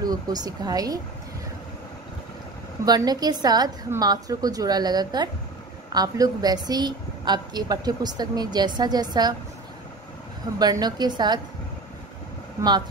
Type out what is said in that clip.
लोगों को सिखाई। वर्ण के साथ मात्र को जोड़ा लगाकर आप लोग वैसे ही आपके पाठ्यपुस्तक में जैसा जैसा वर्ण के साथ मात्रा।